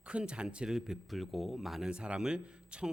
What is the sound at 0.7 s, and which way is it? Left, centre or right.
A man's voice, centre.